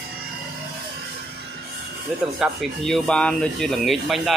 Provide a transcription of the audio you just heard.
នេះទៅកាត់ពីភ្ញៀវបានដូចជាល្ងាចមិញដែរ។